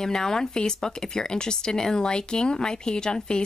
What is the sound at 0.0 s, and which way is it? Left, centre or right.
Speech, centre.